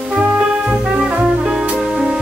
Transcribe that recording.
(no speech)